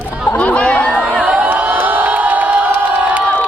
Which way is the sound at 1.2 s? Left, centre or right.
Right.